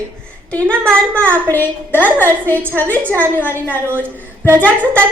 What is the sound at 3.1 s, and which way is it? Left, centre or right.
Speech, right.